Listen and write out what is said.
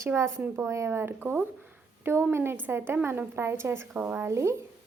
వాసన పోయే వరకు 2 మినిట్స్ అయితే మనం ఫ్రై చేసుకోవాలి.